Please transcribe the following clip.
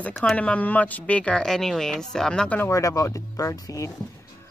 The corn are much bigger anyway, so I'm not gonna worry about the bird feed.